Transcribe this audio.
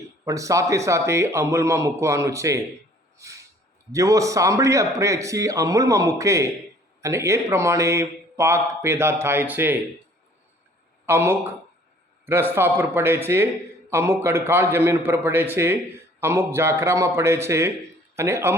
પણ સાથે સાથે અમલમાં મૂકવાનું છે. જેઓ સાંભળી પછી અમલમાં મૂકે અને એ પ્રમાણે પાક પેદા થાય છે. અમુક રસ્તા પર પડે છે, અમુક ખડકાળ જમીન પર પડે છે, અમુક ઝાખરામાં પડે છે અને અમુક.